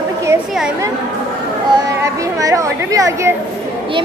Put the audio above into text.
KFC आए में और अभी हमारा ऑर्डर भी आ गया है। ये।